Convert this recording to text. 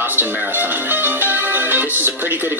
Boston Marathon. This is a pretty good